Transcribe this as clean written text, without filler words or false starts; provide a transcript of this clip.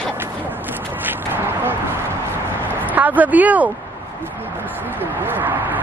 How's the view?